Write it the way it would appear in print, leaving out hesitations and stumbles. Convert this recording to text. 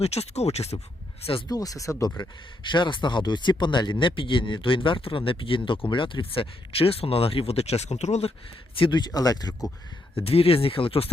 Ну і частково чистив. Все здулося, все добре. Ще раз нагадую, ці панелі не під'єднані до інвертора, не під'єднані до акумуляторів. Це чисто на нагрів води через контролер, ці йдуть електрику. Дві різних електростанції.